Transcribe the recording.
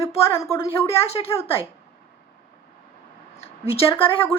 पोरांकडून एवढी आशा ठेवताय. विचार करा ह्या गोष्टी.